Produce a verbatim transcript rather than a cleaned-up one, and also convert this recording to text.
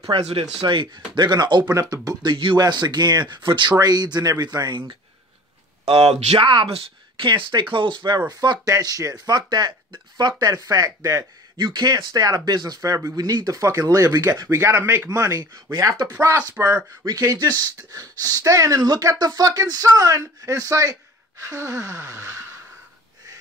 President say they're gonna open up the, the U S again for trades and everything. Uh, jobs can't stay closed forever. Fuck that shit. Fuck that. Fuck that fact that you can't stay out of business forever. We need to fucking live. We got, we gotta make money. We have to prosper. We can't just stand and look at the fucking sun and say, ah.